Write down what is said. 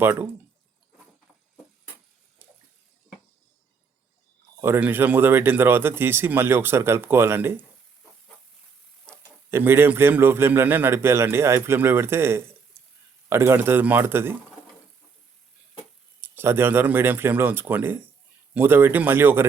పాటు. ఓ 2 నిమిషాలు మూత పెట్టిన తర్వాత తీసి మళ్ళీ ఒకసారి కలుపుకోవాలండి. మీడియం ఫ్లేమ్, లో ఫ్లేమ్లోనే నడిపేయాలండి. హై ఫ్లేమ్లో పెడితే అడుగంటుతుంది, మాడుతుంది. సాధ్యమైనంత వరకు మీడియం ఫ్లేమ్లో ఉంచుకోండి. మూత పెట్టి మళ్ళీ ఒక